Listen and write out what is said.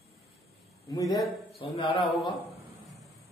उम्मीद है समझ में आ रहा होगा।